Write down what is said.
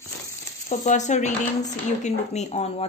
For personal readings, you can book me on WhatsApp.